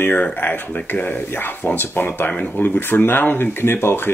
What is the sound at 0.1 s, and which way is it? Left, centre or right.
Speech, left.